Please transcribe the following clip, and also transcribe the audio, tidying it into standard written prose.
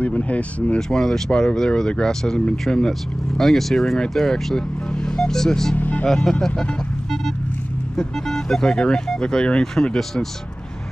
Leave in haste, and there's one other spot over there where the grass hasn't been trimmed. That's, I think I see a ring right there actually. What's this? Look like a ring from a distance.